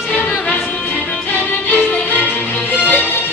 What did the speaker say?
Never ask me to pretend, and they let me.